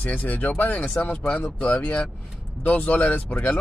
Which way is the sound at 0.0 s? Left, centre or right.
Left.